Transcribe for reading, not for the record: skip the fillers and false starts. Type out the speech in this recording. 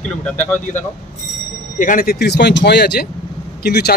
Kilometre. দেখাও, দিকে দেখাও, এখানে 33.6 আছে, কিন্তু।